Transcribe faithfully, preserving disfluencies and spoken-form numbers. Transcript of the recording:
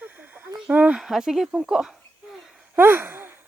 Ah, ah, sige, pungko. Ah.